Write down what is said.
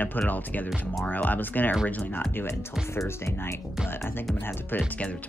I put it all together tomorrow. I was going to originally not do it until Thursday night, but I think I'm going to have to put it together tomorrow.